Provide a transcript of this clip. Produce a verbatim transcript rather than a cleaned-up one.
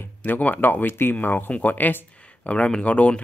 Nếu các bạn đọ với team mà không có S, Raymond Gordon.